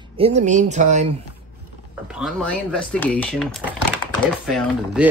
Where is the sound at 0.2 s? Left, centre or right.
Right.